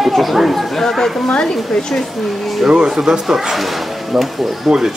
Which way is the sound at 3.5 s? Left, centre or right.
Centre.